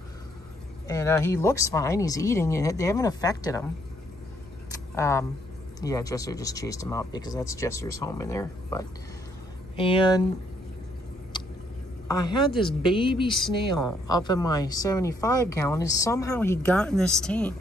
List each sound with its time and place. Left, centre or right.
0.8 s speech: centre
4.6 s a sound: centre
5.8 s speech: centre
11.3 s a sound: centre
12.1 s speech: centre
13.3 s speech: centre
14.0 s speech: centre